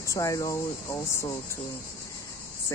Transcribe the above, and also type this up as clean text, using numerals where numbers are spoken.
Tried also to.